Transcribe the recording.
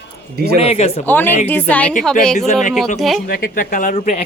অনেক আছে, অনেক ডিজাইন হবে এগুলোর মধ্যে। এক একটা কালার উপরে।